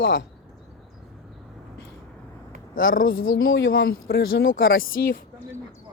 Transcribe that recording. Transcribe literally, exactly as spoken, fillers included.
Зараз розволную вам, прижену карасів.